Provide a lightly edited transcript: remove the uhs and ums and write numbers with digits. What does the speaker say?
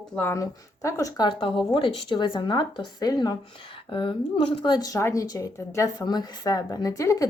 Плану. Також карта говорить, що ви занадто сильно, ну, можна сказати, жадничаєте для самих себе, не тільки.